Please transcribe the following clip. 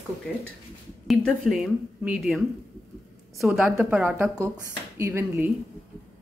Cook it. Keep the flame medium so that the paratha cooks evenly.